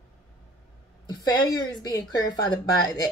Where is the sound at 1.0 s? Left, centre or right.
Centre.